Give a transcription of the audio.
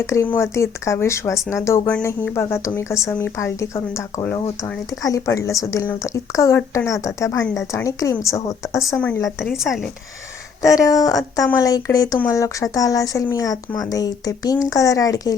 क्रीमवरती इतका विश्वास ना दोघांनाही. बघा तुम्ही कसं मी पालटी करून दाखवलं होतं आणि ते खाली पडलं सुद्धा नव्हतं. इतकं घट्ट ना आता त्या भांड्याचं आणि क्रीमचं होतं असं म्हणलं तरी चालेल. तर आत्ता मला इकडे तुम्हाला लक्षात आलं असेल, मी आतमध्ये इथे pink colour add केले.